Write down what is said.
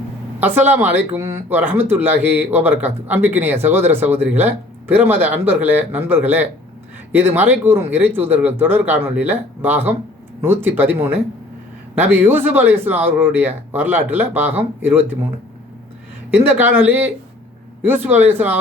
அஸ்ஸலாமு அலைக்கும் வரஹ்மத்துல்லாஹி வபரகாத்து. அன்பிக்கினிய சகோதர சகோதரிகளே, பிரமத அன்பர்களே, நண்பர்களே, இது மறை கூறும் இறை தூதர்கள் தொடர் காணொலியில் பாகம் 113, நபி யூசுப் அலைஹிஸ்ஸலாம் அவர்களுடைய வரலாற்றில் பாகம் 23. இந்த காணொலி யூசுப் அலைஹிஸ்ஸலாம்.